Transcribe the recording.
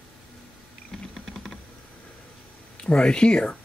Right here.